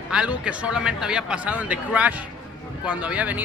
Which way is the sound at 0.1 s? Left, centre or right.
Centre.